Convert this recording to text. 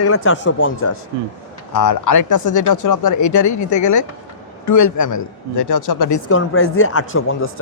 গেলে 450। আর আরেকটা আছে যেটা হচ্ছে আপনার এটারই নিতে গেলে 12 ml, যেটা হচ্ছে আপনার ডিসকাউন্ট প্রাইস দিয়ে 850।